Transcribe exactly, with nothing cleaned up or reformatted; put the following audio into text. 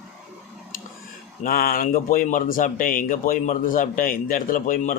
நான் அங்கே போய் மருந்து சாப்பிட்டேன், இங்கே போய் மருந்து சாப்பிட்டேன், இந்த இடத்துல போய் மருந்து.